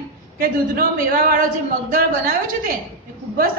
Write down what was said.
કે દૂધનો મેવાવાળો જે મગદળ બનાવ્યો છે તે ખૂબ જ.